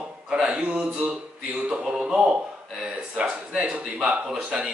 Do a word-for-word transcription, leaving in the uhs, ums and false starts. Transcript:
から use っていうところの、えー、スラッシュですね。ちょっと今この下に。